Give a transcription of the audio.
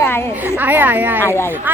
आहे आहे आहे. आहे.